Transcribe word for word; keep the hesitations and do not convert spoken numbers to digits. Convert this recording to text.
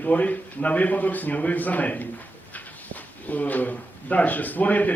На випадок снігових заметів. Далі створити.